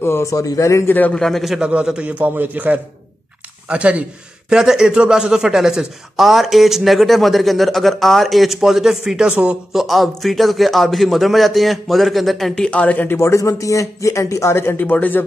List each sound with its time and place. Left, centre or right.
0.0 s a man's voice: left
0.3 s speech: left
0.8 s a man's voice: left
1.1 s speech: centre
1.6 s a man's voice: centre
9.7 s speech: centre; by 13.2 s left
13.2 s speech: left